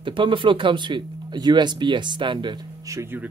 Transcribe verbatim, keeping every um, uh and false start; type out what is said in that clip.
The Permaflow comes with U S B as standard, should you require.